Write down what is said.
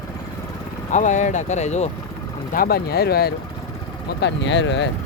આવા એડા કરાય જો, ધાબાની હારો હાર, મકાનની હારો હાર.